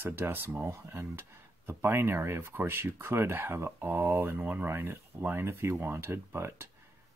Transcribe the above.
Hexadecimal. And the binary, of course, you could have it all in one line if you wanted, but